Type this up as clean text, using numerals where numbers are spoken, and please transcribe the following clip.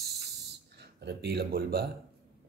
Refillable ba?